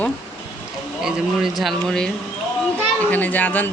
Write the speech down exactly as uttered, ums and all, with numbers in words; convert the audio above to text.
এই যে মুড়ি, ঝালমুড়ি, এখানে যে আজান।